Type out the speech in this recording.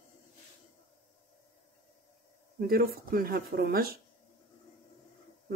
نديرو فوق منها الفرماج.